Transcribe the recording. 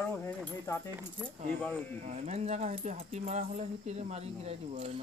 সেই তাতে দিছে, এইবাৰো দিছে। মেইন জেগা সেইটো হাতী মাৰা হ'লে সেইটোৰে মাৰি গিৰাই দিব আৰু।